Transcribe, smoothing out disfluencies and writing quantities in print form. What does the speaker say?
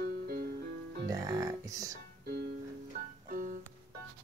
That is.